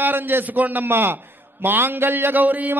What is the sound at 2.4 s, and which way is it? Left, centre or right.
Speech, right.